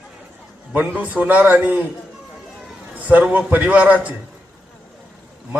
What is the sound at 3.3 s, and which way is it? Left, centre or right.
Speech, right.